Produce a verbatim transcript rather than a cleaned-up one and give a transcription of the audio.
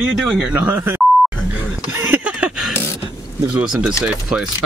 Are you doing here? No. This wasn't a safe place.